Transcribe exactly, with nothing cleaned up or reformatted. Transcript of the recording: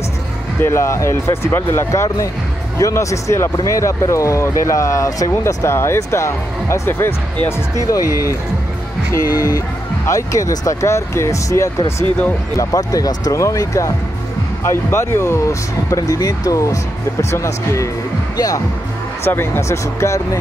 De la, el Festival de la Carne. Yo no asistí a la primera, pero de la segunda hasta esta, a este fest he asistido y, y hay que destacar que sí ha crecido la parte gastronómica. Hay varios emprendimientos de personas que ya saben hacer su carne.